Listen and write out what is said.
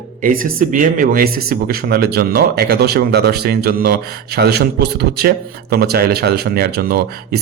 HSC BM এবং HSC ভোকেশনালের জন্য একাদশ এবং দ্বাদশ শ্রেণীর জন্য সাজেশন প্রস্তুত হচ্ছে। তোমরা চাইলে সাজেশন নেওয়ার জন্য।